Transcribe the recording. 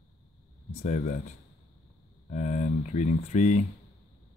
Save that. And reading 3.